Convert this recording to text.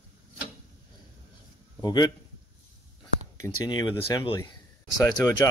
All good. Continue with assembly. So to adjust